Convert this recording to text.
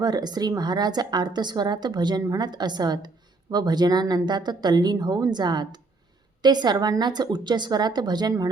श्री महाराज आर्तस्वरात भजन म्हणत असत व भजनानंदात तल्लीन होऊन जात. ते सर्वांनाच उच्चस्वरात भजन.